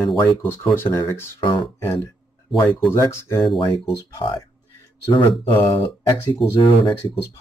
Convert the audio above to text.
y equals cosine of x and y equals x and y equals pi. So remember, x equals 0 and x equals pi.